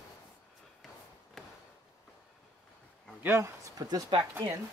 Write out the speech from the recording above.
There we go. Let's put this back in.